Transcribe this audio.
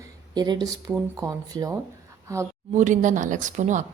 2 spoon cornflour ಹಾಗೂ 3ರಿಂದ 4 spoon.